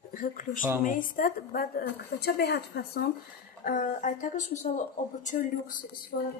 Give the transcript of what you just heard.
Ключ меистад. Баъд куртача беҳад фасон. Айтагаш мисол обручои люкс истифода.